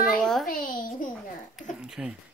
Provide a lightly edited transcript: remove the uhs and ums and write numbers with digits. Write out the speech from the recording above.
Thing. Okay.